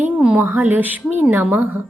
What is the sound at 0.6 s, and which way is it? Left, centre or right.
Speech, right.